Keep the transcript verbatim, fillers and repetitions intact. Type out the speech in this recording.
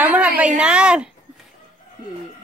Vamos a peinar.